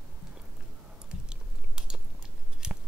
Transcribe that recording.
(no speech)